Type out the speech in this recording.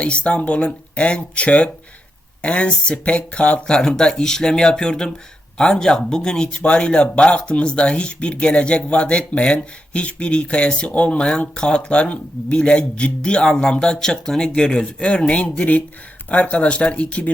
İstanbul'un en çöp, en spek kağıtlarında işlem yapıyordum. Ancak bugün itibariyle baktığımızda hiçbir gelecek vaat etmeyen, hiçbir hikayesi olmayan kağıtların bile ciddi anlamda çıktığını görüyoruz. Örneğin Dirit arkadaşlar.